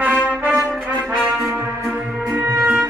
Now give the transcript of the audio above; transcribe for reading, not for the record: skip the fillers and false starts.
(no speech)